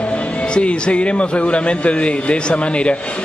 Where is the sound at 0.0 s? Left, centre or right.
Left.